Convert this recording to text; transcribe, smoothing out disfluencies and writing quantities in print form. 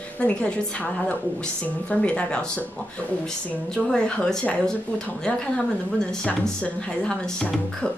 那你可以去查它的五行分别代表什么，五行就会合起来又是不同的，要看他们能不能相生，还是他们相克。